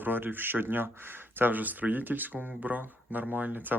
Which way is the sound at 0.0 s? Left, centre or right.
Right.